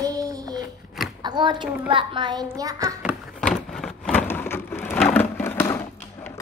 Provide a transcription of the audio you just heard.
Aku mau coba mainnya ah.